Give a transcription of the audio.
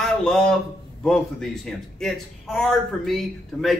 I love both of these hymns. It's hard for me to make